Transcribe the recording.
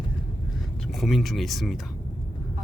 좀 고민 중에 있습니다.